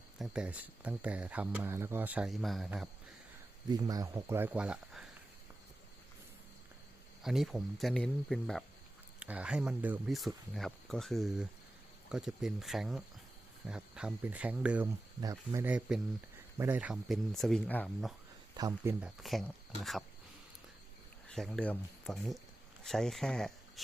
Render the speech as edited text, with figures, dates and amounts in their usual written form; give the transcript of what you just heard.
ตั้งแต่ทำมาแล้วก็ใช้มานะครับ วิ่งมา 600 กว่าละ อันนี้ผมจะเน้นเป็นแบบให้มันเดิมที่สุดนะครับ ก็คือก็จะเป็นแข้งนะครับทำเป็นแข้งเดิมนะครับ ไม่ได้ทำเป็น swing arm เนาะทำเป็นแบบแข้งนะครับ แข้งเดิมฝั่งนี้ใช้แค่